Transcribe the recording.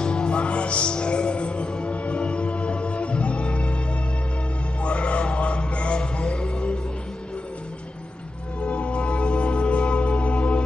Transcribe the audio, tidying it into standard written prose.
Myself, what a wonderful world.